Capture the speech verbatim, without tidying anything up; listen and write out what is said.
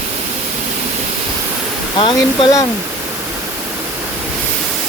Hangin pa lang.